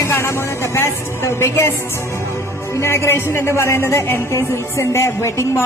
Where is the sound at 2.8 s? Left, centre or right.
Left.